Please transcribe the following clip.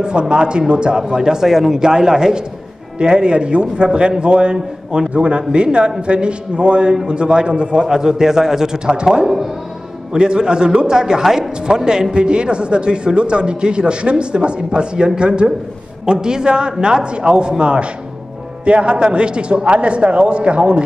Von Martin Luther ab, weil das sei ja nun ein geiler Hecht. Der hätte ja die Juden verbrennen wollen und sogenannten Behinderten vernichten wollen und so weiter und so fort. Also der sei also total toll. Und jetzt wird also Luther gehypt von der NPD. Das ist natürlich für Luther und die Kirche das Schlimmste, was ihm passieren könnte. Und dieser Nazi-Aufmarsch, der hat dann richtig so alles da rausgehauen.